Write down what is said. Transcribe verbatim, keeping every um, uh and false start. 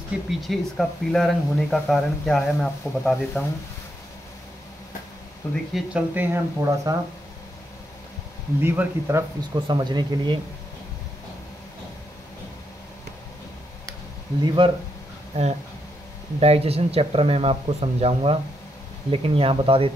इसके पीछे इसका पीला रंग होने का कारण क्या है, मैं आपको बता देता हूँ। तो देखिए, चलते हैं हम थोड़ा सा लीवर की तरफ इसको समझने के लिए। Liver digestion chapter में मैं आपको समझाऊंगा, लेकिन यहाँ बता देता।